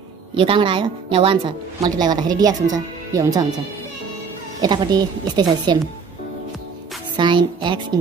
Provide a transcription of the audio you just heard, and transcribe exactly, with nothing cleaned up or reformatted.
यो कहाँबाट आयो? यहाँ वान छ, मल्टिप्लाई गर्दाखेरि डिएक्स हुन्छ, यो हुन्छ हुन्छ। यतापट्टि यस्तै छ same, sine x.